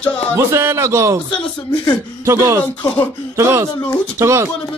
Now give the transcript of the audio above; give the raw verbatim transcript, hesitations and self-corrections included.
Vusela gogo. Thokoza. Thokoza. Thokoza.